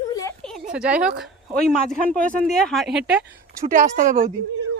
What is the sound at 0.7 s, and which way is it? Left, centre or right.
Speech, centre.